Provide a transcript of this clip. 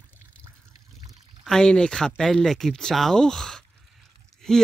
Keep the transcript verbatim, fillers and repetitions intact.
Eine Kapelle gibt's auch. Hier.